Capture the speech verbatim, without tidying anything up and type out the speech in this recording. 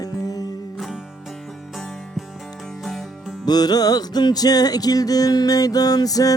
Bıraktım çekildim meydan sen.